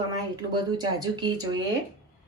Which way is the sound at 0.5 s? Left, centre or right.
Centre.